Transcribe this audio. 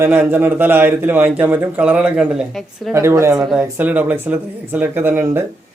തന്നെ അഞ്ചെണ്ണം എടുത്താൽ 1000-ൽ വാങ്ങിക്കാൻ പറ്റും. കളറുകളൊക്കെ ഉണ്ടല്ലേ, അടിപൊളിയാണ് കേട്ടോ. XL, XXL, 3XL ഒക്കെ തന്നെ ഉണ്ട്.